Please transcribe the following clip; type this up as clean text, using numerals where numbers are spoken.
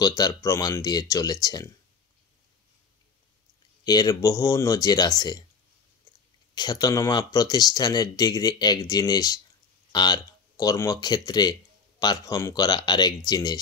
যোগ্যতার প্রমাণ দিয়ে চলেছেন। এর বহু নজির আছে। খ্যাতনামা প্রতিষ্ঠানের ডিগ্রি এক জিনিস আর কর্মক্ষেত্রে পারফর্ম করা আরেক জিনিস।